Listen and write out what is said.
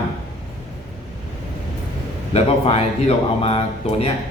แล้วก็ไฟล์ที่เราเอามาตัวเนี้ย